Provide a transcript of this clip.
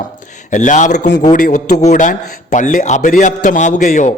എല്ലാവർക്കും കൂടി ഒത്തുകൂടാൻ പള്ളി അപര്യാപ്തമാവുകയോ.